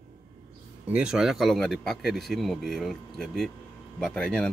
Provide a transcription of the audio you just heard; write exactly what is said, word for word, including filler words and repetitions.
Ini soalnya kalau nggak dipakai di sini mobil, jadi baterainya nanti.